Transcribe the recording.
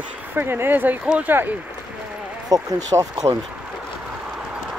Friggin' is. Are you cold, Jackie? Yeah. Fucking soft cunt.